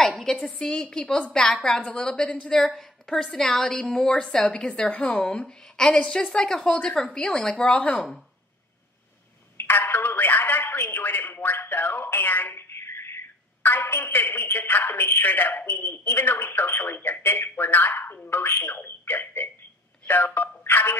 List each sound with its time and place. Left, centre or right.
0.0 s a woman's voice: centre
1.8 s a woman's voice: left
9.6 s a man's voice: left
18.4 s speech: left